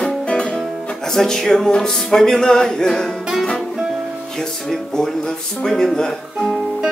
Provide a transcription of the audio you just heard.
А зачем он вспоминает, если больно вспоминать?